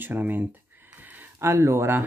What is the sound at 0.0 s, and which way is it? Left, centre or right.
Speech, right.